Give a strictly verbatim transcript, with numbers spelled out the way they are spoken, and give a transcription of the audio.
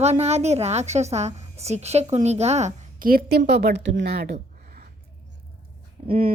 రావణాది రాక్షస శిక్షకునిగా కీర్తింపబడుతున్నాడు.